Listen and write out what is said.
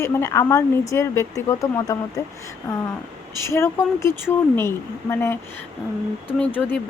মানে আমার নিজের ব্যক্তিগত মতামতে সেরকম কিছু নেই। মানে তুমি যদি।